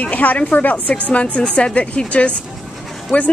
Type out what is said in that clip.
Had him for about 6 months and said that he just was